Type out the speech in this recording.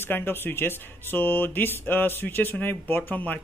Kind of switches. So these switches when I bought from market.